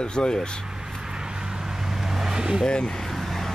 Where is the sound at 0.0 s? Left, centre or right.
Left.